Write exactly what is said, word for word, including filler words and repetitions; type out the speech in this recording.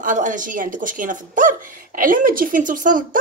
الو أنا جاية عندك، واش كاينه في الدار؟ على ما تجي فين توصل للدار.